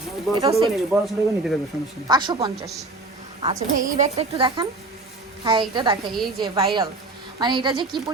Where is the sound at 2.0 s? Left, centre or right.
Centre.